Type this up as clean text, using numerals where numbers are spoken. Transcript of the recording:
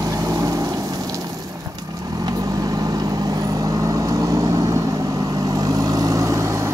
(no speech)